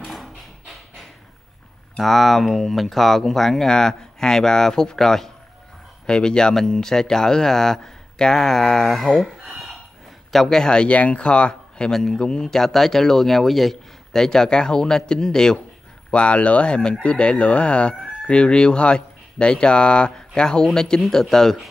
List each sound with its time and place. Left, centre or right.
0.0 s a sound: centre
2.0 s speech: centre
10.3 s speech: centre
11.9 s speech: centre